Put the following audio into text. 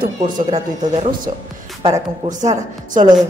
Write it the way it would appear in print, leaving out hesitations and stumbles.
Un curso gratuito de ruso. Para concursar, solo debes